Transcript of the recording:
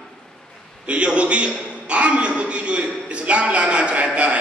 तो यहूदी, आम यहूदी जो इस्लाम लाना चाहता है।